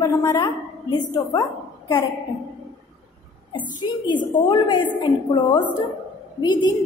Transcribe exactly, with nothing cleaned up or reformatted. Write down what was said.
हमारा list of a character. A string is always enclosed within.